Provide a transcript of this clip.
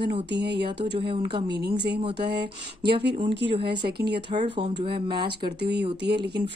होती है, या तो जो है उनका मीनिंग सेम होता है या फिर उनकी जो है सेकंड या थर्ड फॉर्म जो है मैच करती हुई होती है, लेकिन।